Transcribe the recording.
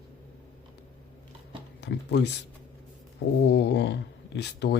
Там по історії.